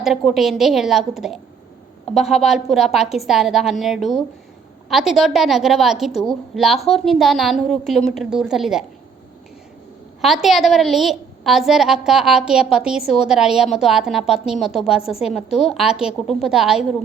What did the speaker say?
ಭದ್ರಕೋಟೆ ಎಂದೇ ಹೇಳಲಾಗುತ್ತದೆ. ಬಹವಾಲ್ಪುರ ಪಾಕಿಸ್ತಾನದ 12 ಅತಿದೊಡ್ಡ ನಗರವಾಗಿದ್ದು, ಲಾಹೋರ್ನಿಂದ 400 ಕಿಲೋಮೀಟರ್ ದೂರದಲ್ಲಿದೆ. ಹತ್ಯೆಯಾದವರಲ್ಲಿ ಅಜರ್ ಅಕ್ಕ, ಆಕೆಯ ಪತಿ, ಸೋದರ ಅಳಿಯ ಮತ್ತು ಆತನ ಪತ್ನಿ, ಮತ್ತೊಬ್ಬ ಸೊಸೆ ಮತ್ತು ಆಕೆಯ ಕುಟುಂಬದ ಐವರು.